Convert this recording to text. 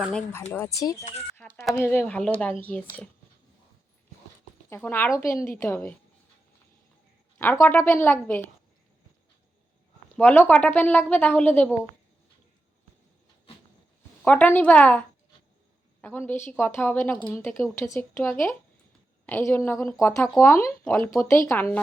অনেক ভালো আছি। খাতা ভেবে ভালো দাগিয়েছে। এখন আরও পেন দিতে হবে। আর কটা পেন লাগবে বলো? কটা পেন লাগবে তাহলে দেবো। কটা নিবা? এখন বেশি কথা হবে না, ঘুম থেকে উঠেছে একটু আগে, এই জন্য এখন কথা কম, অল্পতেই কান্না।